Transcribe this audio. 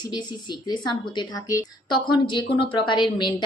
বেশি সিক্রেশন হতে থাকে, তখন যে কোনো প্রকারের মেন্টাল।